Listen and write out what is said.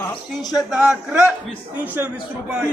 310, 11, 320 रुपये.